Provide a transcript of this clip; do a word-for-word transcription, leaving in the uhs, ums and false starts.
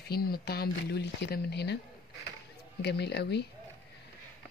شايفين متطعم باللولي كده من هنا، جميل قوي.